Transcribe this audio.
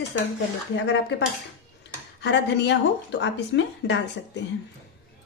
सर्व कर लेते हैं। अगर आपके पास हरा धनिया हो तो आप इसमें डाल सकते हैं।